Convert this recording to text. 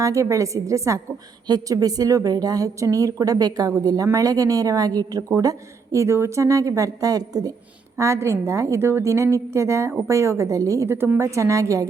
ಹಾಗೆ ಬೆಳೆಸಿದರೆ ಸಾಕು. ಹೆಚ್ಚು ಬಿಸಿಲು ಬೇಡ, ಹೆಚ್ಚು ನೀರು ಕೂಡ ಬೇಕಾಗುವುದಿಲ್ಲ. ಮಳೆಗೆ ನೇರವಾಗಿ ಇಟ್ಟರೂ ಕೂಡ ಇದು ಚೆನ್ನಾಗಿ ಬರ್ತಾ ಇರ್ತದೆ. ಆದ್ದರಿಂದ ಇದು ದಿನನಿತ್ಯದ ಉಪಯೋಗದಲ್ಲಿ ಇದು ತುಂಬ ಚೆನ್ನಾಗಿ ಆಗಿದೆ.